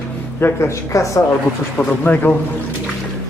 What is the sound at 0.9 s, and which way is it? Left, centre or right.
Speech, left.